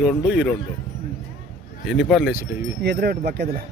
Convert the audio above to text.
రెండు, ఈ రెండు ఎన్ని పార్లు వేసేట ఇవి? ఎదురు బక్కెదులే.